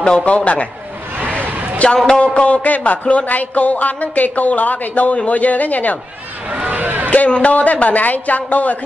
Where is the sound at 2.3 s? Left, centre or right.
Left.